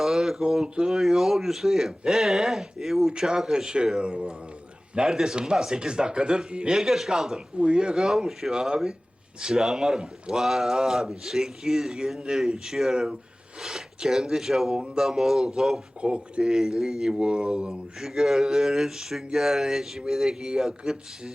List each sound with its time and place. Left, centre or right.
0.0 s speech: centre
4.9 s speech: centre
6.7 s speech: centre
16.0 s speech: centre
18.0 s speech: centre